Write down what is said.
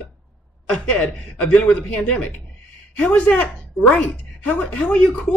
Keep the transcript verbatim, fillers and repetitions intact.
ahead of dealing with a pandemic. How is that right? How, how are you cool?